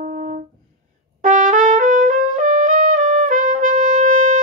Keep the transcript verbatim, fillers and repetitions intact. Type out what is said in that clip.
(no speech)